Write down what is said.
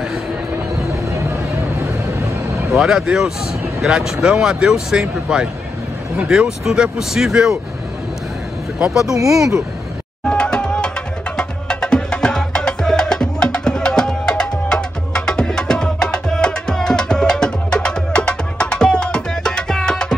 Glória a Deus. Gratidão a Deus sempre, Pai. Com Deus tudo é possível. Copa do Mundo.